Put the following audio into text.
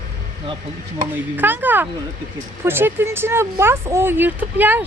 Ne yapalım? İki mamayı birbirine Kanka. olarak dökelim. Poşetin içine bas, o yırtıp yer.